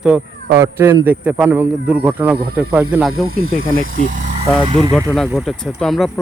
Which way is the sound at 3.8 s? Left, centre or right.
Right.